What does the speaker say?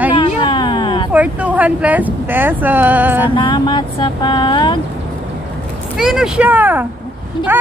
Ayan, for 200 pesos. Salamat sa pag... Sino siya? Hindi.